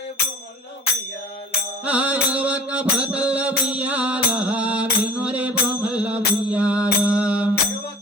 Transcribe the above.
ఎగవక్క పొలతల్ల ఉయ్యాల, వేణురే బొమ్మల్ల ఉయ్యాల.